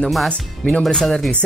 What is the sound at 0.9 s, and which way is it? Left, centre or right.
Speech, centre.